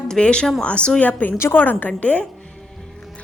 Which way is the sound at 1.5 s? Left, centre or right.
Left.